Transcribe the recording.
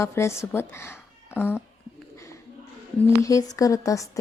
वाफळ्यासोबत मी हेच करत असते.